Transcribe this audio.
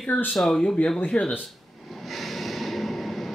So you'll be able to hear this.